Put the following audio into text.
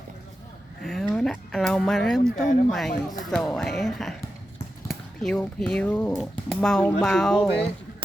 เอาละเรามาเริ่มต้นใหม่สวยค่ะ ผิวผิวเบาเบาๆ